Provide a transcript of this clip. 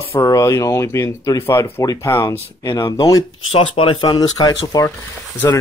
For you know, only being 35 to 40 pounds. And the only soft spot I found in this kayak so far is